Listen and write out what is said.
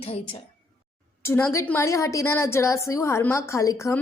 થઈ છે. જૂનાગઢ માળિયા હાટીનાના જળાશયો હાલમાં ખાલીખમ.